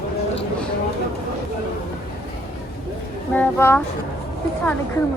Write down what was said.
Merhaba. Bir tane kırmızı.